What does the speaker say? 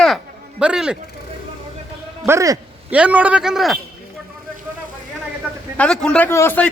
ಬರ್ರಿ ಇಲ್ಲಿ ಬರ್ರಿ. ಏನು ನೋಡ್ಬೇಕಂದ್ರೆ ಅದಕ್ಕೆ ಕುಂಡ್ರಕ್ಕೆ ವ್ಯವಸ್ಥೆ.